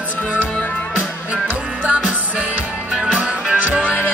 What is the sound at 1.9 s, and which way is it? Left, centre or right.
Music, right.